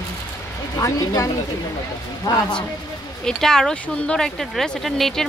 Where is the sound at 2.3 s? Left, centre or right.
Left.